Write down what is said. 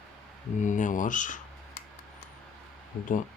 Ne var? Burada.